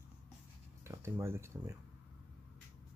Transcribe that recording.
Aqui, ó, tem mais aqui também, ó.